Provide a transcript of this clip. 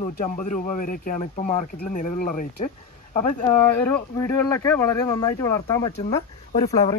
150 രൂപ വരെയൊക്കെയാണ് ഇപ്പോൾ മാർക്കറ്റിൽ നിലവിലുള്ള റേറ്റ്. അപ്പം ഒരു വീടുകളിലൊക്കെ വളരെ നന്നായിട്ട് വളർത്താൻ പറ്റുന്ന ഒരു ഫ്ലവറിങ്.